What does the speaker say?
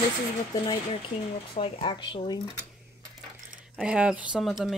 This is what the Nightmare King looks like, actually. I have some of the